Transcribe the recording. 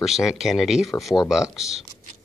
Kennedy for $4.